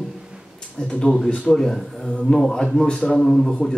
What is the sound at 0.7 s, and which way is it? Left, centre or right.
Speech, centre.